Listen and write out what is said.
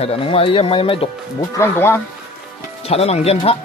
Da·nangma ia mai mai bosturang donga. Cha·na nanggen ha.